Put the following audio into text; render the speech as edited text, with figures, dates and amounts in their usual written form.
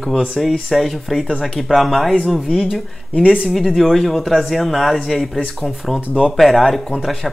Com vocês, Sérgio Freitas aqui para mais um vídeo, e nesse vídeo de hoje eu vou trazer análise aí para esse confronto do Operário contra a